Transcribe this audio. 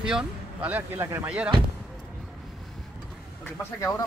¿Vale? Aquí en la cremallera. Lo que pasa que ahora